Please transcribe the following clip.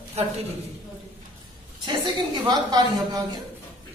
30 degree. 6 second के बाद car यहाँ पे आ गया।